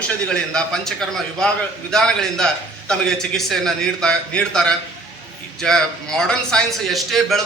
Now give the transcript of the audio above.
ಔಷಧಿಗಳಿಂದ, ಪಂಚಕರ್ಮ ವಿಧಾನಗಳಿಂದ ತಮಗೆ ಚಿಕಿತ್ಸೆಯನ್ನು ನೀಡ್ತಾರೆ. ಮಾಡರ್ನ್ ಸೈನ್ಸ್ ಎಷ್ಟೇ ಬೆಳೆದು.